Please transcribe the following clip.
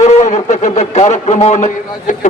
ಗೌರವವಾಗಿರ್ತಕ್ಕಂಥ ಕಾರ್ಯಕ್ರಮವನ್ನು ಈ ರಾಜ್ಯಕ್ಕೆ.